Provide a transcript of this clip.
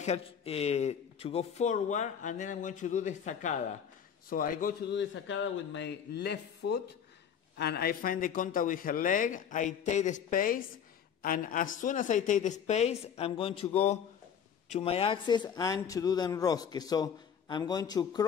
Her to go forward, and then I'm going to do the sacada. So I go to do the sacada with my left foot, and I find the contact with her leg. I take the space, and as soon as I take the space, I'm going to go to my axis and to do the enrosque. So I'm going to